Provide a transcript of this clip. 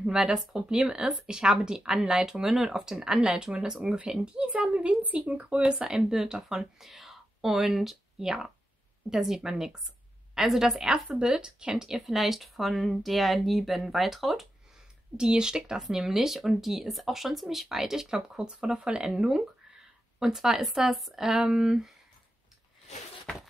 Weil das Problem ist, ich habe die Anleitungen und auf den Anleitungen ist ungefähr in dieser winzigen Größe ein Bild davon. Und ja, da sieht man nichts. Also das erste Bild kennt ihr vielleicht von der lieben Waltraud. Die stickt das nämlich und die ist auch schon ziemlich weit, ich glaube kurz vor der Vollendung. Und zwar ist das